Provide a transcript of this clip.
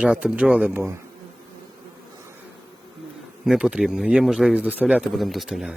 Жати бджоли, бо не потрібно. Є можливість доставляти, будемо доставляти.